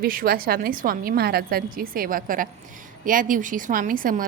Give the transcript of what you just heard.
विश्वासाने स्वामी महाराजांची सेवा करा. या दिवशी स्वामी समर्थ.